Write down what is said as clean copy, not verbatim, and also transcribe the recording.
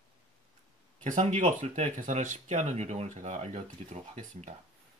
계산기가 없을 때 계산을 쉽게 하는 요령을 제가 알려드리도록 하겠습니다.